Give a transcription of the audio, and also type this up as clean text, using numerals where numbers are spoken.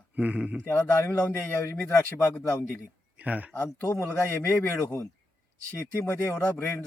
हम्म, हम्म, हम्म. त्याला डाळिंब लावून द्यायच्याऐवजी मी द्राक्ष बाग लावून दिली. आणि तो मुलगा MA B.Ed होऊन शेतीमध्ये एवढा ब्रेन.